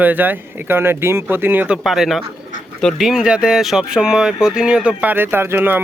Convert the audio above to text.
হয়ে যায়, এই কারণে ডিম প্রতিনিয়ত পারে না। তো ডিম যাতে সবসময় প্রতিনিয়ত পারে তার জন্য।